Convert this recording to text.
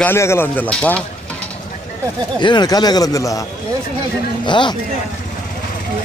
ಖಾಲಿ ಆಗಲ್ಲ ಅಂದಿಲ್ಲಪ್ಪ, ಏನು ಖಾಲಿ ಆಗಲ್ಲ ಅಂದಿಲ್ಲ? ಹಾಂ.